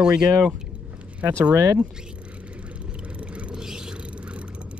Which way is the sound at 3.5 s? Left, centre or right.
Centre.